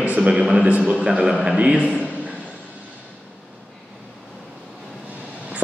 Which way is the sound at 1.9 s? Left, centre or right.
Right.